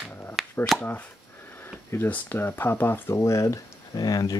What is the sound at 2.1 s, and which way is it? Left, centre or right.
Speech, left.